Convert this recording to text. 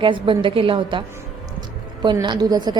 Gas बंद केला होता, पण ना दुधाचा.